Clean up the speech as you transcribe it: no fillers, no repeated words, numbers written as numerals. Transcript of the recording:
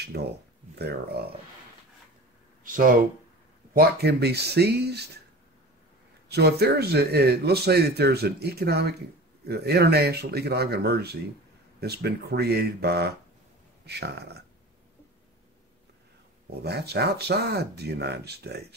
Thereof. So, what can be seized? So if there's let's say that there's an international economic emergency that's been created by China. Well, that's outside the United States.